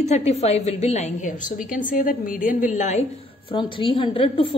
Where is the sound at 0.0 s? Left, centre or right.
Left.